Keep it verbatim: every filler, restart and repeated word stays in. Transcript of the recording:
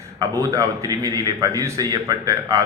Abu Dawud, திர்மிதியிலே பதிவு செய்யப்பட்ட.